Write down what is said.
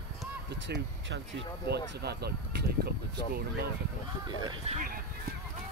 The two chances Whites have had, like clear cut, they've scored them both, haven't they? Yeah.